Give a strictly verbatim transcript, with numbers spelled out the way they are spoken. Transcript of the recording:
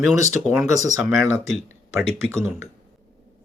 Communist Congress സമ്മേളനത്തിൽ പഠിപ്പിക്കുന്നുണ്ട്.